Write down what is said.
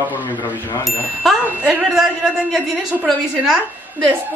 Por mi provisional ya. Ah, es verdad, Jonathan ya tiene su provisional después.